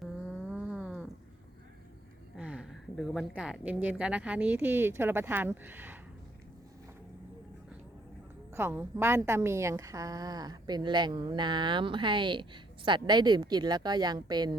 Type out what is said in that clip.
ดูบรรยากาศเย็นๆกันนะคะ นี้ที่ชลประทาน ของบ้านตาเมียงค่ะ เป็นแหล่งน้ำให้สัตว์ได้ดื่มกินแล้วก็ยังเป็น